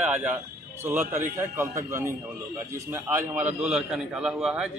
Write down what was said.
आज 16 तारीख है, कल तक रनिंग है वो लोग का, जिसमें आज हमारा 2 लड़का निकाला हुआ है।